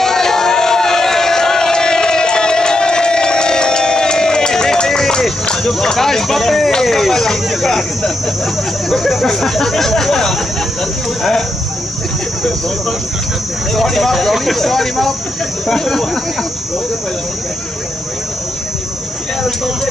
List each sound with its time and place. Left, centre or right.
0.0 s a sound: centre
5.5 s speech: centre
9.2 s speech: centre
13.7 s speech: centre